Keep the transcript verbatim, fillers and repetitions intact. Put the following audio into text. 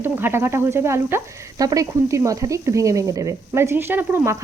একদম ঘাটা ঘাটা হয়ে যাবে আলুটা। তারপরে খুন্তির মাথা দিয়ে একটু ভেঙে ভেঙে দেবে, মানে জিনিসটা না পুরো মাখা।